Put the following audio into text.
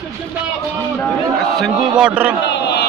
Singhu border.